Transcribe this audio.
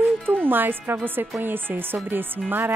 Muito mais para você conhecer sobre esse maravilhoso.